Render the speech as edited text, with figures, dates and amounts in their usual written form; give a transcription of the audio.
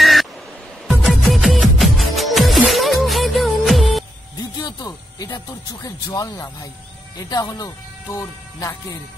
দ্বিতীয়ত, এটা তোর চোখের জল না ভাই, এটা হলো তোর নাকের।